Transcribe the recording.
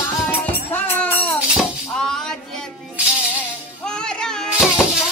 था, आज भी है और।